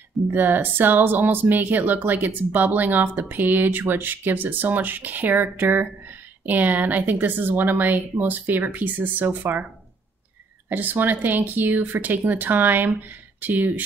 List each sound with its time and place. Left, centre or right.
0.3 s speech: right
10.7 s speech: right